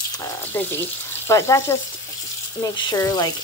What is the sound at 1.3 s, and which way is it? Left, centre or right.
Speech, centre.